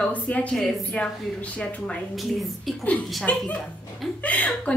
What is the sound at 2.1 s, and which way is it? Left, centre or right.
Speech, centre.